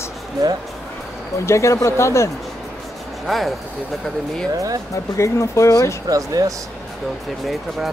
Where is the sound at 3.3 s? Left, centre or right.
Centre.